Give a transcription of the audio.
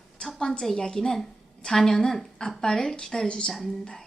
첫 번째 이야기는 자녀는 아빠를 기다려주지 않는다.